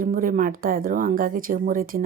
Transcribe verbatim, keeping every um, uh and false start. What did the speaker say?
ಚುರುಮುರಿ ಮಾಡ್ತಾಯಿದ್ರು, ಹಂಗಾಗಿ ಚುರುಮುರಿ ತಿನ್ನೋ.